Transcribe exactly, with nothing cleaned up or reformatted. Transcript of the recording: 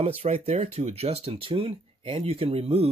It's right there to adjust and tune, and you can remove.